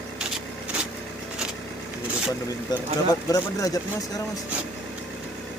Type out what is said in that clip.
Kehidupan winter. Berapa derajat, Mas, sekarang, Mas?